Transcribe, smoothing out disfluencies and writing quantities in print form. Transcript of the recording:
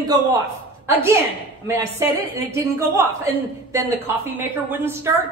Go off. Again. I mean, I said it and it didn't go off. And then the coffee maker wouldn't start.